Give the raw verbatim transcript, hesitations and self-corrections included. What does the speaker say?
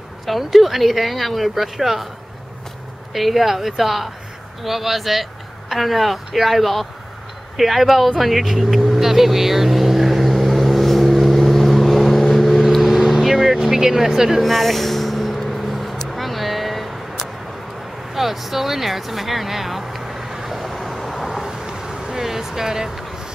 Don't do anything. I'm gonna brush it off. There you go. It's off. What was it? I don't know. Your eyeball. Your eyeball was on your cheek. That'd be weird. You're weird to begin with, so it doesn't matter. Wrong way. Oh, it's still in there. It's in my hair now. There it is. Got it.